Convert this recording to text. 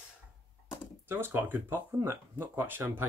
That was quite a good pop, wasn't it? Not quite champagne.